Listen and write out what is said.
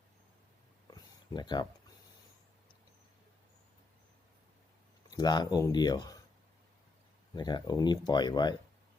นะครับ ล้างองค์เดียว นะครับองค์นี้ปล่อยไว้